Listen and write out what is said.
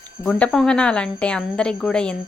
గుంట పొంగనాలంటే అందరికి కూడా.